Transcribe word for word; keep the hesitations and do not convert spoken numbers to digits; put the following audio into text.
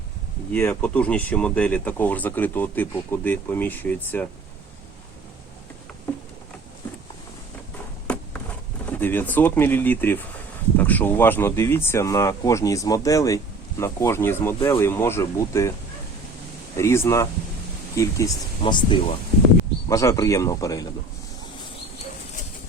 Є потужніші моделі такого ж закритого типу, куди поміщується дев'ятсот мілілітрів. Так що уважно дивіться, на кожній з моделей, на кожній з моделей може бути різна кількість мастила. Бажаю приємного перегляду.